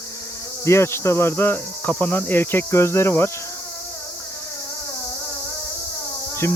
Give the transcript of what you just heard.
Diğer çıtalarda kapanan erkek gözleri var. Şimdi